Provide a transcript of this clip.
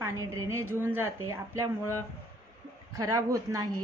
पाणी ड्रेनेज होऊन जाते, आपल्यामुळं खराब होत नाही.